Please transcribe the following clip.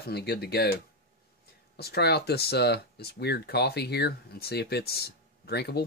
Definitely good to go. Let's try out this weird coffee here and see if it's drinkable.